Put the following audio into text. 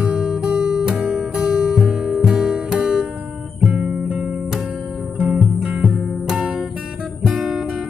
(no speech)